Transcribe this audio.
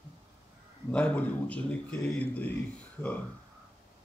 Najbolje učenike i da ih